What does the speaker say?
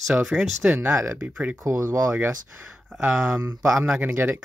So if you're interested in that, that'd be pretty cool as well, I guess. But I'm not going to get it.